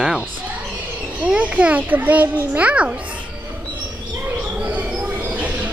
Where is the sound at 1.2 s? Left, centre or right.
Right.